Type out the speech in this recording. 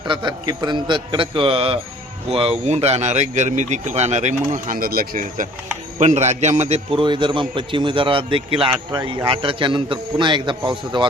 18 तारखेपर्यंत कडक ऊन राहणार आहे, गरमी देखील राहणार आहे, म्हणून हा अंदाज लक्षात घ्यायचा. पण राज्यामध्ये पूर्व विदर्भ आणि पश्चिम विदर्भात देखील 18च्या नंतर पुन्हा एकदा पावसाचं.